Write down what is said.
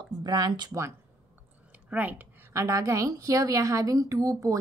Branch 1, right? And again here we are having two poles.